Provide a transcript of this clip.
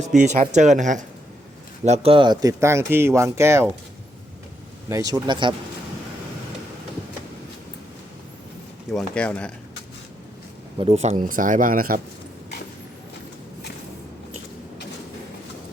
USB Charger นะฮะ แล้วก็ติดตั้งที่วางแก้ว ในชุดนะครับ ที่วางแก้วนะฮะ มาดูฝั่งซ้ายบ้างนะครับ